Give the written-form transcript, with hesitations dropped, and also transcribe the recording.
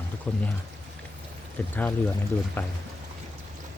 ทุกคนเนี่ย เป็นท่าเรือนะเดินไป